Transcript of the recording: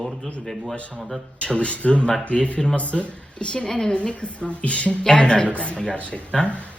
Zordur ve bu aşamada çalıştığım nakliye firması İşin en önemli kısmı. İşin en önemli kısmı gerçekten.